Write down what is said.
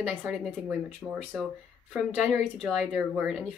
And I started knitting way much more. So from January to July there weren't any.